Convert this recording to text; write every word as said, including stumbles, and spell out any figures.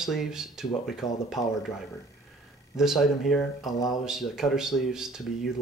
Sleeves to what we call the power driver. This item here allows the cutter sleeves to be utilized.